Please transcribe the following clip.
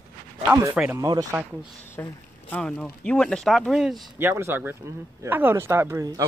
I'm afraid of motorcycles, sir. I don't know. You went to Stockbridge? Yeah, I went to Stockbridge. Mm-hmm. Yeah. I go to Stockbridge.